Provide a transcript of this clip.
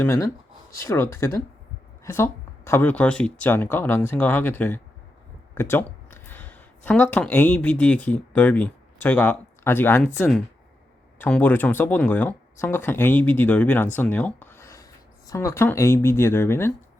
넣으면은 식을 어떻게든 해서 답을 구할 수 있지 않을까라는 생각을 하게 되겠죠? 삼각형 ABD의 넓이, 저희가 아직 안 쓴 정보를 좀 써보는 거예요. 삼각형 ABD 넓이를 안 썼네요. 삼각형 ABD의 넓이는